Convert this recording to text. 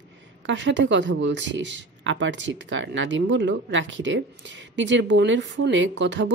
কার সাথে কথা বলছিস? আপার চিৎকার। নাদিম বলল, রাখি রে। নিজের বোনের ফোনে কথা।